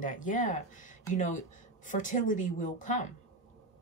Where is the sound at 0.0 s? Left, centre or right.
Left.